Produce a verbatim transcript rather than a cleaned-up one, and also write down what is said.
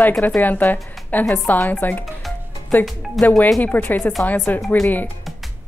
Like Residente and his songs, like the the way he portrays his song is really.